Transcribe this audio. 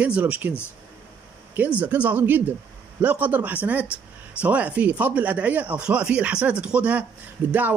كنز ولا مش كنز؟ كنز، كنز عظيم جدا لا يقدر بحسنات، سواء في فضل الأدعية أو سواء في الحسنات اللي تاخدها بالدعوة.